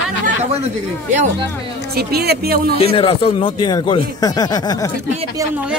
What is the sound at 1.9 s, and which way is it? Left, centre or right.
Speech, right.